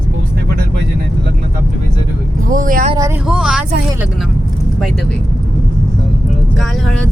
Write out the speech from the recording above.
पाऊस नाही पडायला पाहिजे, नाही तर लग्नात आपली बेजारी होईल. हो यार, अरे हो, आज आहे लग्न bye the way. काल हळद.